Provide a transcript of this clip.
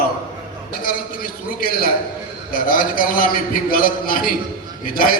राजकारण तुम्ही सुरू केलेलं आहे, त्या राजकारणाला आम्ही भीक घालत नाही हे जाहीर.